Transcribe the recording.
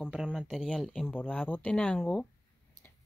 Comprar material en Bordado Tenango.